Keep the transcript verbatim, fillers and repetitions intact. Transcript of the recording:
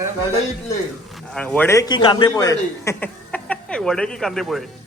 कढईतले. वडे की कांदे पोहे? वडे की कांदे पोहे?